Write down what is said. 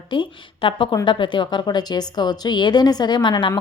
తప్పకుండా ప్రతి ఒక్కరు కూడా చేసుకోవచ్చు. ఏదైనా సరే మన నమ్మకం.